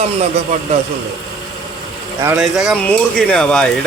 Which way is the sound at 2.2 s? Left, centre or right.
Centre.